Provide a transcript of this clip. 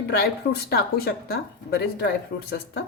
Dry fruits टाकू शकता, बरेच ड्रायफ्रूट्स असतात.